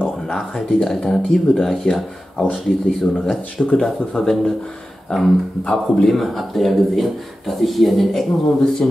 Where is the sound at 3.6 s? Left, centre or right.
Left.